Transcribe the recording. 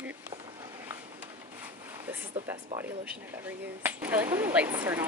This is the best body lotion I've ever used. I like when the lights turn on.